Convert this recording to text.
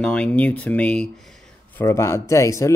9, new to me for about a day. So